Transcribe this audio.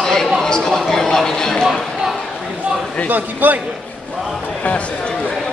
Please come up here and let me know. Keep going, keep going.